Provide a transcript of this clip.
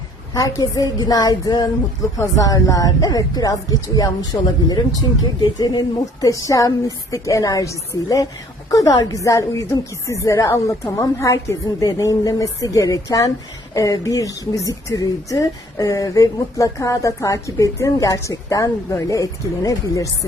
Herkese günaydın, mutlu pazarlar. Evet, biraz geç uyanmış olabilirim çünkü gecenin muhteşem mistik enerjisiyle o kadar güzel uyudum ki sizlere anlatamam. Herkesin deneyimlemesi gereken bir müzik türüydü ve mutlaka da takip edin. Gerçekten böyle etkilenebilirsiniz.